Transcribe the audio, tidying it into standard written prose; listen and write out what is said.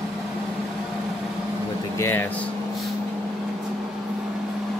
With the gas.